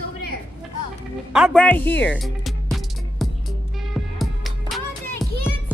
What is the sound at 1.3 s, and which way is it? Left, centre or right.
Music, centre.